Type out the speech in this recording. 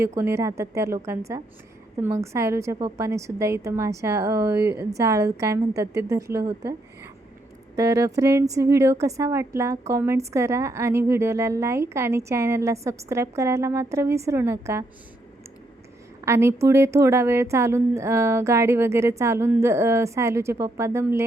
कोणी राहतात त्या लोकांचा. तर मग सायलूच्या पप्पाने सुद्धा इथं माशा जाळ काय म्हणतात ते धरलं होतं. तर फ्रेंड्स, व्हिडिओ कसा वाटला कॉमेंट्स करा आणि व्हिडिओला लाईक आणि चॅनलला सबस्क्राईब करायला मात्र विसरू नका. आणि पुढे थोडा वेळ चालून गाडी वगैरे चालून सायलूचे पप्पा दमले.